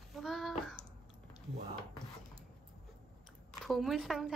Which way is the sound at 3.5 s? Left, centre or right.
Centre.